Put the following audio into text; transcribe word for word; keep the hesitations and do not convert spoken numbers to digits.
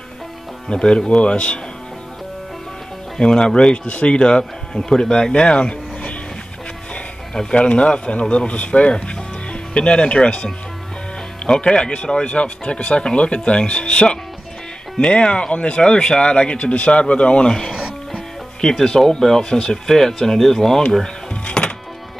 I bet it was. And when I raised the seat up and put it back down, I've got enough and a little to spare. Isn't that interesting? Okay, I guess it always helps to take a second look at things. So now on this other side, I get to decide whether I want to keep this old belt since it fits and it is longer.